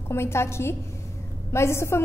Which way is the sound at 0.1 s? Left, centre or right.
Left.